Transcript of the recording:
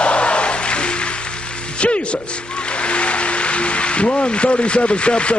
Jesus. Run 37 steps.